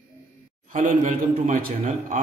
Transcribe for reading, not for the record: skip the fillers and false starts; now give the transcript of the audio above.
Hello and welcome to my channel.